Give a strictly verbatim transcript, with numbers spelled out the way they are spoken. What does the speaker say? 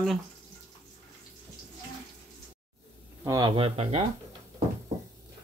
Olha lá, vai pagar?